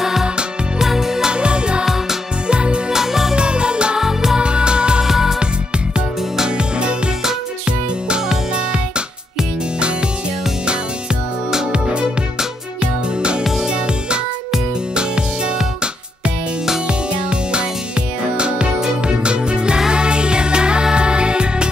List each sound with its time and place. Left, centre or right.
0.0 s music: centre
1.3 s music: right
2.9 s music: centre
3.3 s music: right
4.0 s music: centre
4.4 s music: right
5.0 s music: centre
11.7 s music: right